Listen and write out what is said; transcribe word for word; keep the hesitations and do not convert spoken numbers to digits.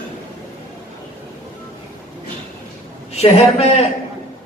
शहर में।